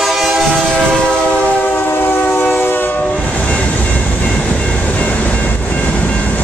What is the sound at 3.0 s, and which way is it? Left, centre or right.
Train, left.